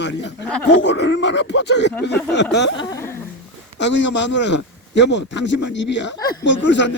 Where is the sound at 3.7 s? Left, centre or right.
Left.